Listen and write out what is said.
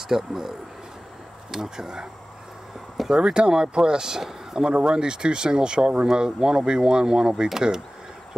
Step mode. Okay. So every time I press, I'm going to run these two single shot remote. One will be one, one will be two. So